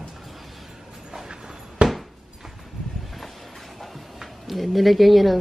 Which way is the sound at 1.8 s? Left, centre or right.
Right.